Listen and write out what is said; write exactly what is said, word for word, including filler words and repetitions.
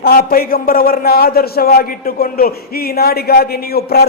ಆ ಪೈಗಂಬರವರನ್ನ ಆದರ್ಶವಾಗಿಟ್ಟುಕೊಂಡು ಈ ನಾಡಿಗಾಗಿ ನೀವು ಪ್ರಾರ್ಥನೆ.